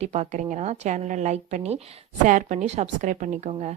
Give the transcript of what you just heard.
பார்க்குறீங்கன்னா சேனலை லைக் பண்ணி, ஷேர் பண்ணி, சப்ஸ்கிரைப் பண்ணிக்கோங்க.